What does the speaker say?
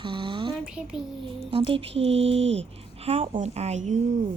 คะ น้องพีพี น้องพีพี How old are you?